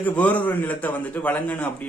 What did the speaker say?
வேறொரு நிலத்தை வந்துட்டு வழங்கணும்.